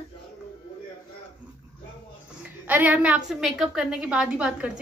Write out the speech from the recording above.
अरे यार मैं आपसे मेकअप करने के बाद ही बात करती हूँ।